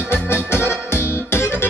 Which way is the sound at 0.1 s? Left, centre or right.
Left.